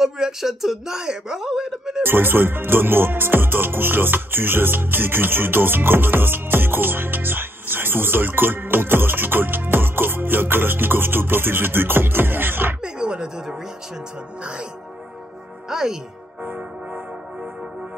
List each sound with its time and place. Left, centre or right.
0.0 s a man's voice: centre
2.0 s music: right
12.8 s a sound: centre
14.4 s music: centre
15.7 s music: centre
16.4 s music: right